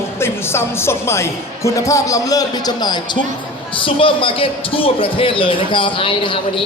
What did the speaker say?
ติ่มซำสดใหม่ คุณภาพล้ำเลิศมีจำหน่ายทุกซูเปอร์มาร์เก็ตทั่วประเทศเลยนะครับ ใช่นะคะวันนี้